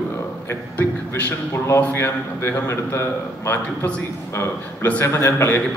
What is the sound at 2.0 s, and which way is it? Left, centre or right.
A man's voice, left.